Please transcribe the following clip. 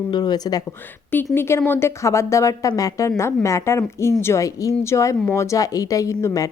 সুন্দর হয়েছে। দেখো, পিকনিকের মধ্যে খাবার দাবারটা ম্যাটার না, matter enjoy, enjoy মজা, এইটাই কিন্তু ম্যাটার।